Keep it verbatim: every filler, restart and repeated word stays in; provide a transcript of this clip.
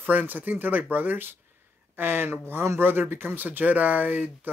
Friends. I think they're like brothers, and one brother becomes a Jedi. The